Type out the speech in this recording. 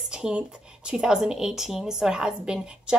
16th, 2018. So it has been